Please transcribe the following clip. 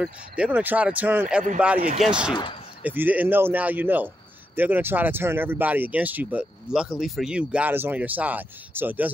They're going to try to turn everybody against you. If you didn't know, now you know. They're going to try to turn everybody against you, but luckily for you, God is on your side. So it doesn't